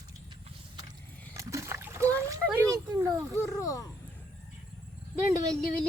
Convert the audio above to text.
ഒരു മിനിറ്റ് ഉണ്ടോ? ഇതുണ്ട് വലിയ വലിയ.